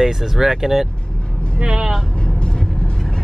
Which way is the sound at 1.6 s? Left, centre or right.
Right.